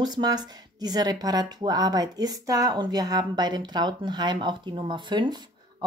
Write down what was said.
Machst. Diese Reparaturarbeit ist da und wir haben bei dem Trautenheim auch die Nummer 5.